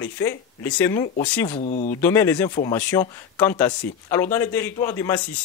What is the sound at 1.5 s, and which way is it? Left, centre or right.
Speech, left.